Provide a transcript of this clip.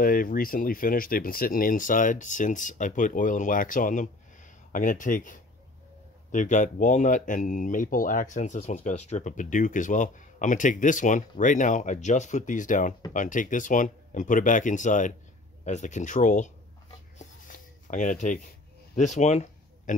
I've recently finished. They've been sitting inside since I put oil and wax on them. I'm gonna take, they've got walnut and maple accents. This one's got a strip of Padauk as well. I'm gonna take this one right now. I just put these down. I'm gonna take this one and put it back inside as the control. I'm gonna take this one and